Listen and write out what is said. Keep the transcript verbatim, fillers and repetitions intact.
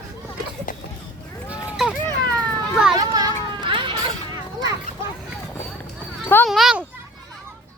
Hong, hong.